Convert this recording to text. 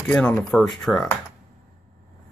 In on the first try.